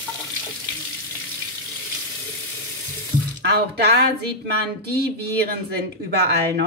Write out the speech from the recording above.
Auch da sieht man, die Viren sind überall noch.